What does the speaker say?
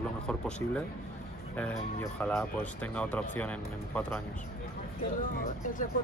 Lo mejor posible y ojalá pues tenga otra opción en 4 años.